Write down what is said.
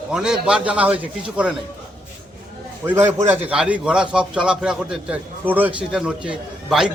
অনেকবার জানা হয়েছে, কিছু করে নাই, ওইভাবে পড়ে আছে। গাড়ি ঘোড়া সব চলাফেরা করতে, টোটো অ্যাক্সিডেন্ট হচ্ছে, বাইক।